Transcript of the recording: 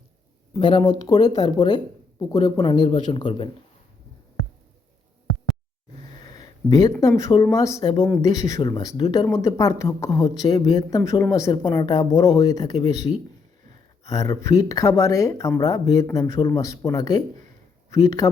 মেরামত করে তারপরে পুকুরে পোনা নির্বাচন করবেন। ভিয়েতনাম শোল মাছ এবং দেশি শোল মাছ দুইটার মধ্যে পার্থক্য হচ্ছে, ভিয়েতনাম শোল মাছের পোনাটা বড় হয়ে থাকে বেশি, আর ফিড খাবারে আমরা ভিয়েতনাম শোল মাছ পোনাকে ফিড খাবার।